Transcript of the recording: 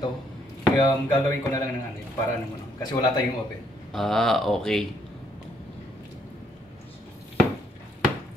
Ito, gagawin ko na lang ng ano, para ano mo, no? Kasi wala tayong oven. Ah, okay.